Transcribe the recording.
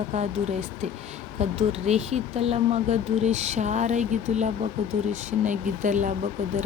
Kadureste kadurehitala magadure shara gidula bagadure shinagidala bagadura.